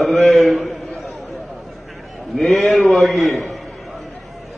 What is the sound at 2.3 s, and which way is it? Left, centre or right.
A man's voice, centre.